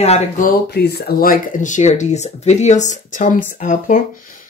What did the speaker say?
Gotta go. Please like and share these videos. Thumbs up.